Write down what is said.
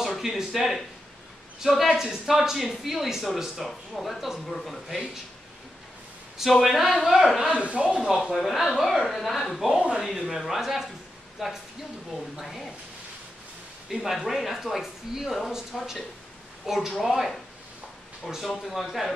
Or kinesthetic. So that's his touchy and feely sort of stuff. Well, that doesn't work on a page. So when I learn, I'm a Tonhalle player, when I learn and I have a bone I need to memorize, I have to like feel the bone in my head, in my brain. I have to like feel it, almost touch it, or draw it, or something like that.